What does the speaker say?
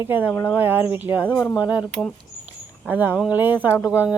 கிடைக்காது அவ்வளோவா. யார் வீட்லேயாவது ஒரு மரம் இருக்கும், அது அவங்களே சாப்பிட்டுக்குவாங்க.